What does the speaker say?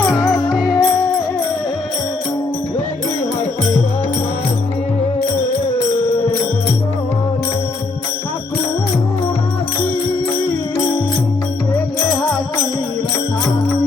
वेगी हाती रथासी. अक्रूरासी वेगे हाती रथासी.